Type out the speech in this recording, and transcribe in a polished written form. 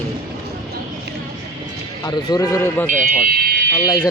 আরো জোরে জোরে বাজায় হর্ন। আল্লাহ।